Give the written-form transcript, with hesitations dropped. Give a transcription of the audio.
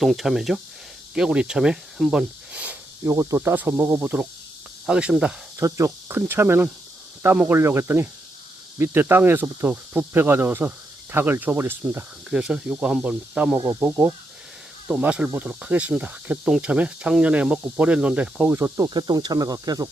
개똥참외죠. 깨구리 참외 한번 요것도 따서 먹어보도록 하겠습니다. 저쪽 큰 참외는 따 먹으려고 했더니 밑에 땅에서부터 부패가 되어서 닭을 줘버렸습니다. 그래서 요거 한번 따 먹어보고 또 맛을 보도록 하겠습니다. 개똥참외 작년에 먹고 버렸는데 거기서 또 개똥참외가 계속.